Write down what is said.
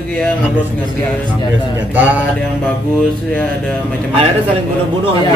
Ya, ngeloot, ngambil senjata. Ada yang bagus ya, ada macam-macam. Akhirnya saling bunuh-bunuhan.